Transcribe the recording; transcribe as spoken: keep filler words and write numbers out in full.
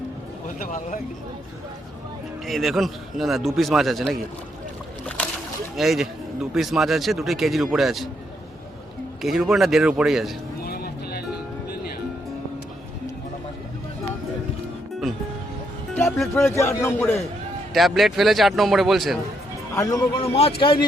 এই দেখুন, না না দু পিস মাছ আছে নাকি? এই যে দু পিস মাছ আছে, দুটোই কেজির উপরে আছে। কেজির উপরে না দেড়ের উপরেই আছে। ট্যাবলেট ফেলেছে আট নম্বরে। ট্যাবলেট ফেলেছে আট নম্বরে বলছেন। আট নম্বর কোনো মাছ খায়নি।